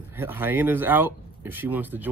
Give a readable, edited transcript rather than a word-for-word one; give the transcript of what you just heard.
Hyena's out. If she wants to join.